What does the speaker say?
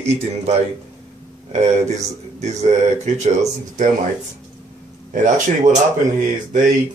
Eaten by these creatures, the termites. And actually what happened is they